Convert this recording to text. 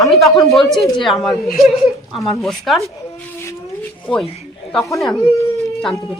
আমি তখন বলছি যে আমার মুস্কান ওই, তখনই আমি জানতে পেরেছি।